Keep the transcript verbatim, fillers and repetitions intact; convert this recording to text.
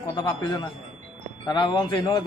কথা পারতেছে না তারা বলছে।